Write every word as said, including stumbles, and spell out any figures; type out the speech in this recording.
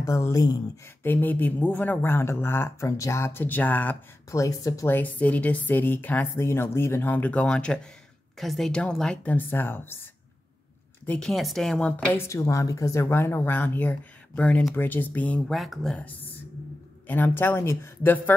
Traveling. They may be moving around a lot from job to job, place to place, city to city, constantly, you know, leaving home to go on trip because they don't like themselves. They can't stay in one place too long because they're running around here burning bridges, being reckless. And I'm telling you, the first